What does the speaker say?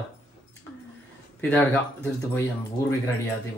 ಪಿದಾಡ್ಗ ತಿರ್ತು ಪೋಯಿ ನಮ್ಮ ಪೂರ್ವಿಕ ರೆಡಿ ಆತಿ.